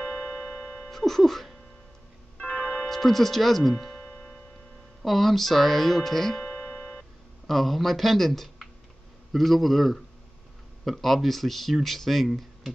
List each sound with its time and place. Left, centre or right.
0.0 s music: centre
2.3 s music: left
2.9 s tick-tock: centre
5.0 s speech: centre